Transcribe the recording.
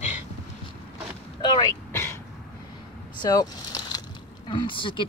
All right. So let's just get